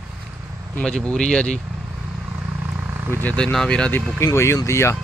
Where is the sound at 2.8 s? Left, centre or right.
Right.